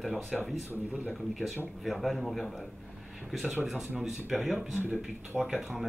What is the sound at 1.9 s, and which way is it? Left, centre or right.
Speech, centre.